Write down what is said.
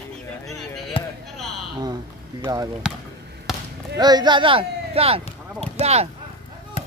Ha, tiga boh. Hei, Zan, Zan, Zan, Zan.